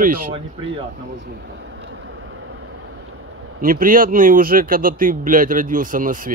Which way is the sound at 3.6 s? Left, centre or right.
Right.